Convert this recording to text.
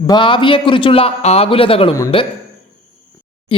ഭാവിയെക്കുറിച്ചുള്ള ആകുലതകളുമുണ്ട്.